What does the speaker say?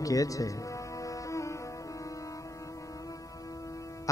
કહે છે.